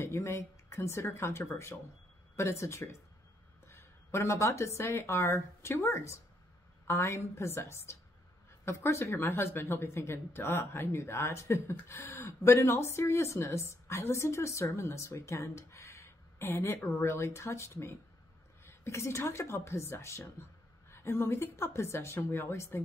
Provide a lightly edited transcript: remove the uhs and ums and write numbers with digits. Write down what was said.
That you may consider controversial, but it's the truth. What I'm about to say are two words. I'm possessed. Of course, if you're my husband, he'll be thinking, duh, I knew that. But in all seriousness, I listened to a sermon this weekend and it really touched me because he talked about possession. And when we think about possession, we always think